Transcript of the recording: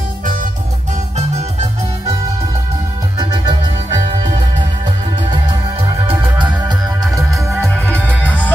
(no speech)